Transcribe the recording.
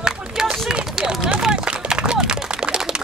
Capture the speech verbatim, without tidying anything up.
Поддержите! Собачки, фоткайте!